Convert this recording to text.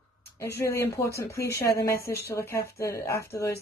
It's really important. Please share the message to look after those.